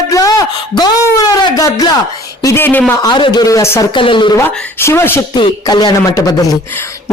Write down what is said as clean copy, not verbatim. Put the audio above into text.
ಗೌರರ ಗದ್ಲ. ಇದೇ ನಿಮ್ಮ ಆರೋಗ್ಯರೆಯ ಸರ್ಕಲ್ ಅಲ್ಲಿರುವ ಶಿವಶಕ್ತಿ ಕಲ್ಯಾಣ ಮಂಟಪದಲ್ಲಿ.